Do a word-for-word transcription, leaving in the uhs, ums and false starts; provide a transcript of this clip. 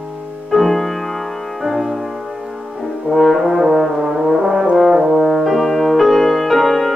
(no speech)